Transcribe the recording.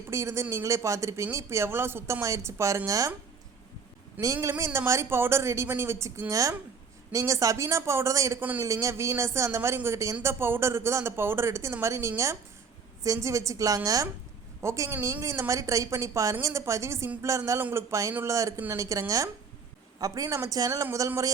எப்படி இருந்துன்னு நீங்களே பார்த்துருப்பீங்க. இப்போ எவ்வளோ சுத்தமாயிருச்சு பாருங்கள். நீங்களுமே இந்த மாதிரி பவுடர் ரெடி பண்ணி வச்சுக்குங்க. நீங்கள் சபீனா பவுடர் தான் எடுக்கணும்னு இல்லைங்க. வீனஸ் அந்த மாதிரி உங்கள்கிட்ட எந்த பவுடர் இருக்குதோ அந்த பவுடர் எடுத்து இந்த மாதிரி நீங்கள் செஞ்சு வச்சுக்கலாங்க. ஓகேங்க, நீங்களும் இந்த மாதிரி ட்ரை பண்ணி பாருங்கள். இந்த பதிவு சிம்பிளாக இருந்தாலும் உங்களுக்கு பயனுள்ளதாக இருக்குன்னு நினைக்கிறேங்க. அப்படியே நம்ம சேனலை முதல் முறையாக